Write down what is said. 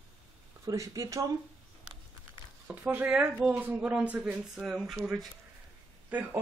które się pieczą. Otworzę je, bo są gorące, więc muszę użyć tych.